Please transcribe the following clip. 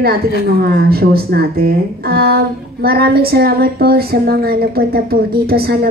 Natin yung mga shows natin. Maraming salamat po sa mga nagpunta po dito. Sana.